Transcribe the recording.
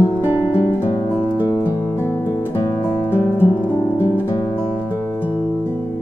(no speech)